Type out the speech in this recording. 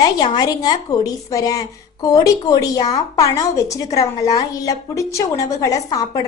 யாருங்க கோடீஸ்வரன்? கோடி கோடியா பணம் வச்சிருக்கிறவங்களா, இல்ல பிடிச்ச உணவுகளை சாப்பிடுற?